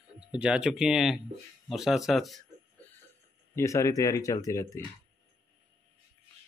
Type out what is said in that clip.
जा चुकी हैं और साथ साथ ये सारी तैयारी चलती रहती है।